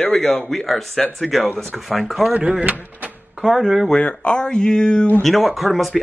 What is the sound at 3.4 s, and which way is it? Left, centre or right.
Speech, centre.